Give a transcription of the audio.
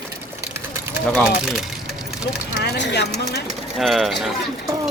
แล้วก็ของพี่ ลูกค้าน้ำยำบ้างนะ เออนะ